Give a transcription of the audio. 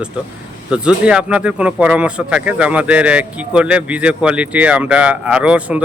তো যদি আপনাদের কোনো পরামর্শ থাকে যে আমাদের কি করলে বীজের কোয়ালিটি আমরা আরও সুন্দর।